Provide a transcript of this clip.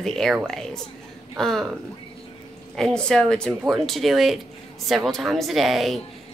The airways. And so it's important to do it several times a day.